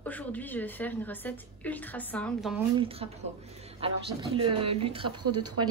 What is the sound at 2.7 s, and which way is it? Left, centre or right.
Speech, centre.